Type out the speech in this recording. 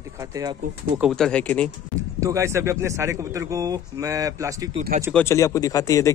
दिखाते हैं आपको वो कबूतर है कि नहीं। तो गाइस अभी अपने सारे कबूतर को मैं प्लास्टिक तो उठा चुका हूँ, चलिए आपको दिखाते हैं। ये।